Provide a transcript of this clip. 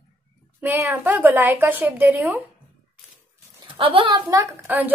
मैं यहाँ पर गोलाई का शेप दे रही हूँ। अब हम अपना जो